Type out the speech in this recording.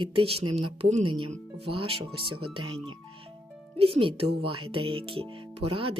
Енергетичним наповненням вашого сьогодення. Візьміть до уваги деякі поради.